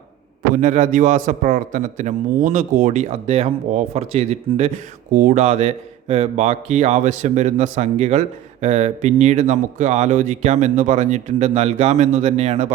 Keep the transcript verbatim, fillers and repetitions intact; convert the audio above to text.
പുനരധിവാസ പ്രവർത്തനത്തിന് മൂന്ന് കോടി അദ്ദേഹം ഓഫർ ചെയ്തിട്ടുണ്ട്. കൂടാതെ ബാക്കി ആവശ്യം വരുന്ന സംഖ്യകൾ പിന്നീട് നമുക്ക് ആലോചിക്കാം എന്ന് പറഞ്ഞിട്ടുണ്ട്, നൽകാമെന്ന് തന്നെയാണ്.